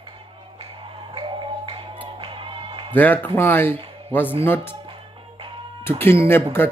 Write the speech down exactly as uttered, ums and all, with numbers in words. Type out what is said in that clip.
Their cry was not to King Nebuchadnezzar.